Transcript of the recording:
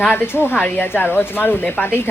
ဒါတချို့ဟာတွေကကြတော့ကျမတို့လည်းပါတိတ်။